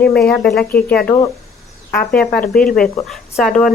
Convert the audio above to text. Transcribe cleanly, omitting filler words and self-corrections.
ಹುಣ್ಣಿಮೆಯ ಬೆಳಕಿಗೆ ಅದು ಆ ಪೇಪರ್ ಬೀಳಬೇಕು. ಸೊ ಅದು.